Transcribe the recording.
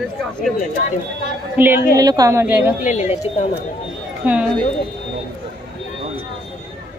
ले लो, काम आ जाएगा। ले लेती, काम आ जाएगा।